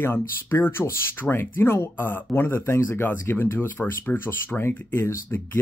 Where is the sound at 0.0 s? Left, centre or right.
Left.